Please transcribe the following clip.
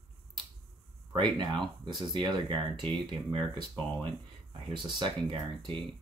Right now, this is the other guarantee, the Americus Bowling. Here's the second guarantee.